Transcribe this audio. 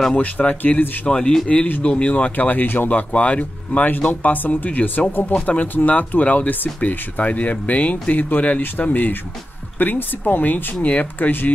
Para mostrar que eles estão ali, eles dominam aquela região do aquário, mas não passa muito disso. É um comportamento natural desse peixe, tá? Ele é bem territorialista mesmo, principalmente em épocas de